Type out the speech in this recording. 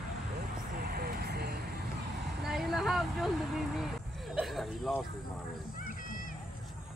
Oopsie poopsie. Now you know how it feels to be me. Yeah, he lost his already.